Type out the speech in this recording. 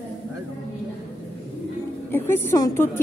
E questi sono tutti.